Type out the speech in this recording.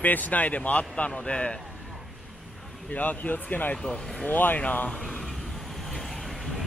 北市内でもあったので、いや、気をつけないと怖いな。